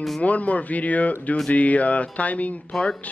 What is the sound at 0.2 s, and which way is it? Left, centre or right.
Speech, left.